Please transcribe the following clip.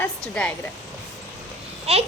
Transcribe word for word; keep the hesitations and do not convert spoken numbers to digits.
Last diagram.